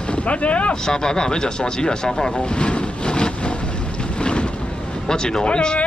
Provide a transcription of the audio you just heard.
来这啊！ 300块欲食沙翅啊，300块。我真予你。